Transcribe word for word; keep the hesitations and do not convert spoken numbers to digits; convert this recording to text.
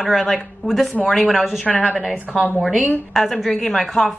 Like this morning when I was just trying to have a nice calm morning, as I'm drinking my coffee,